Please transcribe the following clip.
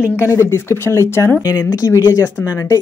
Link అనేది description లో ఇచ్చాను. నేను ఎందుకు ఈ వీడియో చేస్తున్నానంటే